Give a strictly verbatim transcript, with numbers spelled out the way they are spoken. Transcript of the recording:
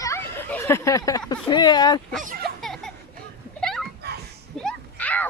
في.